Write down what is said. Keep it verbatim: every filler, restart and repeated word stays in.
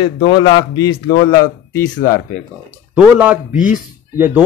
दो लाख बीस, दो लाख तीस हजार रुपये का होगा। दो लाख बीस या दो।